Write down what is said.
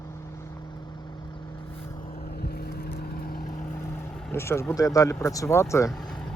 Ну що ж, буду я далі працювати.